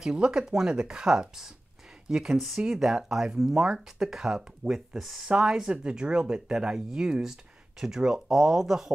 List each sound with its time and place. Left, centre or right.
0.0 s speech: centre